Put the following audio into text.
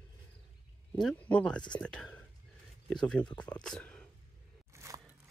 Ja, man weiß es nicht. Hier ist auf jeden Fall Quarz.